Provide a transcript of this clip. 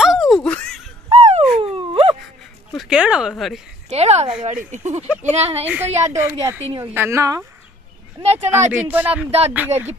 केह्ड़ा होआ थुआढ़ी? केह्ड़ा होआ थुआढ़ी? इनको यार डोगरी आती नहीं होगी। ना। मैं चलो आज इनको ना अपनी दादी घर की।